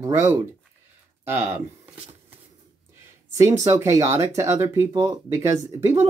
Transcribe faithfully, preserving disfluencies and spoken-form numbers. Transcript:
Road um, seems so chaotic to other people because people